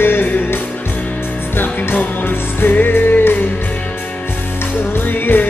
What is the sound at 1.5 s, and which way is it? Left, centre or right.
Music, left.